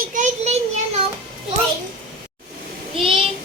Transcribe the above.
Kay Glenn yan, oh. Glenn. Di.